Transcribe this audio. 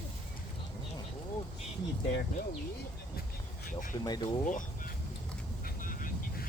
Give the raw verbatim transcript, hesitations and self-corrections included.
โอ้ขี้แตกแล้วหวี เดี๋ยวขึ้นมาดู